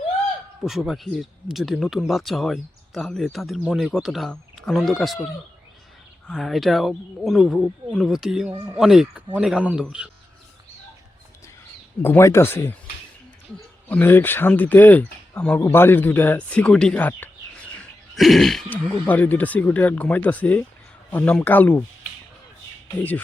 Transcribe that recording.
পশু পাখির যদি নতুন বাচ্চা হয় তাহলে তাদের মনে কতটা আনন্দ কাজ করে। হ্যাঁ, এটা অনুভূতি অনেক অনেক আনন্দ। ঘুমাইতাছে অনেক শান্তিতে। আমাকে বাড়ির দুইটা সিকিউরিটি গার্ড, আমাকে বাড়ির দুইটা সিকিউরিটি গার্ড ঘুমাইতাছে। ওর নাম কালু। এই যে।